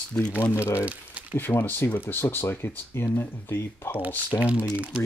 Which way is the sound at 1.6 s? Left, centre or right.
Left.